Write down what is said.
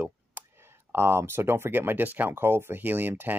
So don't forget my discount code for Helium 10.